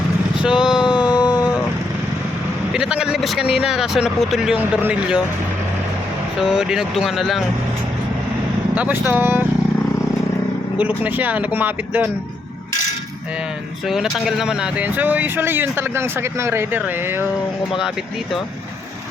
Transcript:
So, pinatanggal ni boss kanina kaso naputol yung tornilyo. So, dinugtungan na lang. Tapos to, bulok na siya, nakumapit doon. Ayan. So, natanggal naman natin. So, usually yun talagang sakit ng rider eh, yung kumakapit dito.